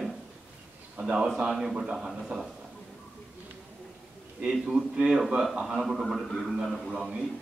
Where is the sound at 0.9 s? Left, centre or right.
Centre.